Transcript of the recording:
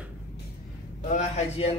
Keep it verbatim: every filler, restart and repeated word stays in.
Uh, Hajian.